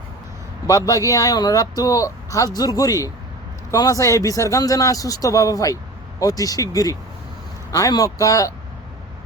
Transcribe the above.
বাদ বাকি আঁই অনরাত্তু হাত জোড় গরি ক্ষমা চাই, এই বিচারগান যেন আঁই সুস্থভাবে ফাই অতি শিগগিরই। আঁই মক্কা।